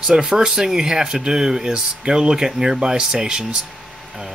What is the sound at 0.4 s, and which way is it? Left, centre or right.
Speech, right.